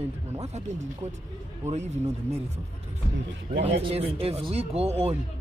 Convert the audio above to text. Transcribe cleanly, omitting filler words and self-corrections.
On what happened in court or even on the merits of the case. But as we go on.